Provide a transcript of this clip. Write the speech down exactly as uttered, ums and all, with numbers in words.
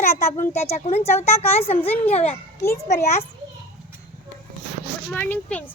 आता आपण त्याच्याकडून चौथा काळ समजून घेऊयात. प्लीज प्रयास. Good morning friends.